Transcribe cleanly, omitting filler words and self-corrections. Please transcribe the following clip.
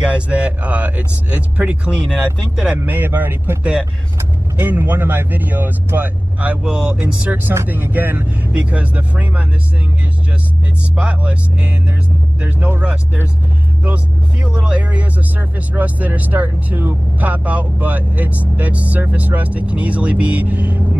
Guys that it's pretty clean, and I think that I may have already put that in one of my videos, but I will insert something again because the frame on this thing is just, it's spotless, and there's no rust. There's those few little areas of surface rust that are starting to pop out, but that's surface rust. It can easily be